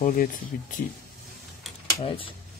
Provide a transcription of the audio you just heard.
Call it to be D, right?